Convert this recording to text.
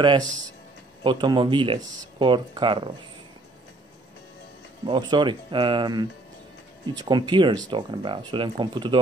Tres automóviles or carros. Oh, sorry. It's computers talking about. So then computador.